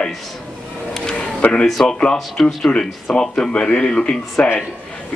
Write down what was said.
But when I saw class 2 students, some of them were really looking sad.